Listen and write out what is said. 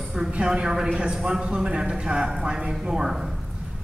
Broome County already has one plume in Endicott, why make more?